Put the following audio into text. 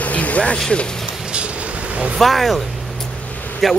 Irrational or violent. That